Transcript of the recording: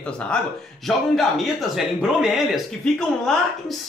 Na água, jogam gametas, velho, em bromélias que ficam lá em cima.